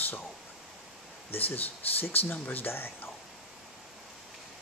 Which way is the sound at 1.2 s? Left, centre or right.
Left.